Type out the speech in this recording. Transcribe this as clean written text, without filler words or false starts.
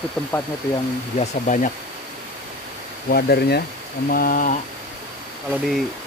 Itu tempatnya tuh yang biasa banyak wadernya, sama kalau di